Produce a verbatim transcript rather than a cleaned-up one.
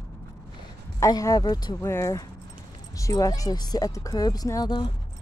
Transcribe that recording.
I have her to where she will actually sit at the curbs now, though.